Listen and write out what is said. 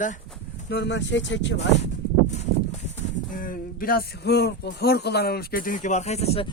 Normal şey çeki var. Biraz hor kullanılmış gördüğünüz gibi arkadaşlar.